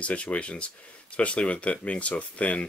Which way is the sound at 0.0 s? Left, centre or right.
Left.